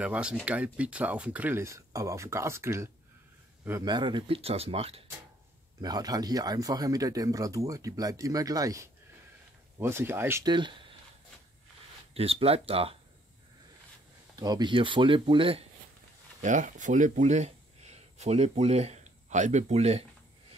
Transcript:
Was wie geil Pizza auf dem Grill ist, aber auf dem Gasgrill, wenn man mehrere Pizzas macht, man hat halt hier einfacher mit der Temperatur, die bleibt immer gleich. Was ich einstelle, das bleibt da. Da habe ich hier volle Bulle, ja, volle Bulle, volle Bulle, halbe Bulle.